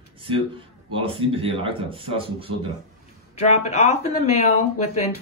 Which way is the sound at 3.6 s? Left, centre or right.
Left.